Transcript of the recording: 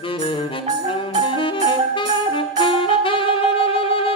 (no speech)